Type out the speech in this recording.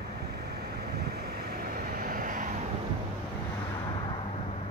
(no speech)